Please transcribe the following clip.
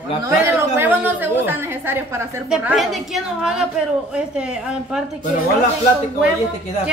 No, pero los huevos no se usan necesarios para hacer forrado. Depende de quién los haga, pero aparte que pero vos la plática oíste quizás.